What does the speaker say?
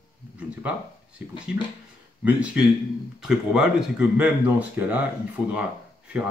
Je ne sais pas, c'est possible. Mais ce qui est très probable, c'est que même dans ce cas-là, il faudra faire